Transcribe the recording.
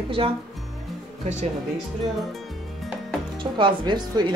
Yapacağım. Kaşığımı değiştiriyorum. Çok az bir su.